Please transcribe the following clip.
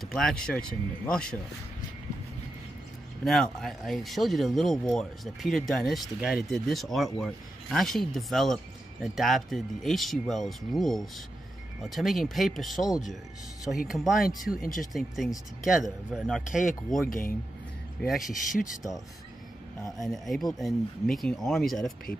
The black shirts in Russia. Now, I showed you the Little Wars that Peter Dennis, the guy that did this artwork, actually developed and adapted the H.G. Wells rules to making paper soldiers. So he combined two interesting things together: an archaic war game where you actually shoot stuff, and making armies out of paper.